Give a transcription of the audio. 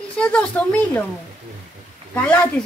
Είσαι εδώ στο μύλο μου. Καλά της.